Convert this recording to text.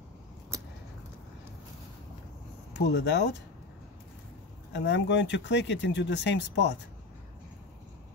Pull it out, and I'm going to click it into the same spot.